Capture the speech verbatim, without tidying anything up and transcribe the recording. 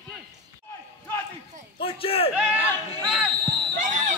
Poi c'è!